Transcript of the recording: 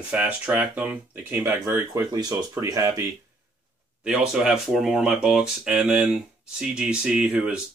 Fast tracked them. They came back very quickly, so I was pretty happy. They also have 4 more of my books, and then CGC, who is